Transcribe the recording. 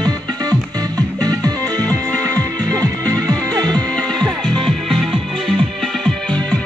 (no speech)